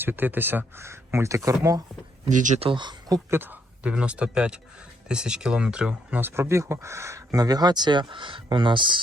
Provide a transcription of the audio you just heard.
Світитися мультикермо, Digital Cockpit, 95 тисяч кілометрів у нас пробігу, навігація у нас.